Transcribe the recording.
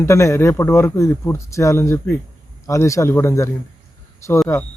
వెంటనే రేపటి వరకు ఇది పూర్తి చేయాలని చెప్పి ఆదేశాలు ఇవ్వడం జరిగింది. సో.